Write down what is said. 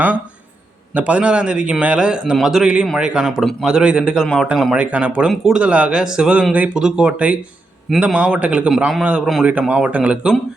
இந்த 16ஆம் தேதிக்கு மேலே இந்த மதுரையிலையும் மழை காணப்படும். மதுரை, திண்டுக்கல் மாவட்டங்களில் மழை காணப்படும். கூடுதலாக சிவகங்கை, புதுக்கோட்டை இந்த மாவட்டங்களுக்கும், ராமநாதபுரம் உள்ளிட்ட மாவட்டங்களுக்கும்.